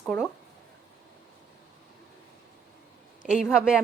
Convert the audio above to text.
করো। এইভাবে।